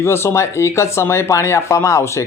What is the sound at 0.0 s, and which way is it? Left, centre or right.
Speech, left.